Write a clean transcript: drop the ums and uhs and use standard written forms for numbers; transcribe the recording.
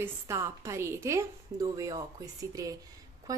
Questa parete dove ho questi tre